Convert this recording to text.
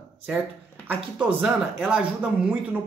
certo? A quitosana, ela ajuda muito no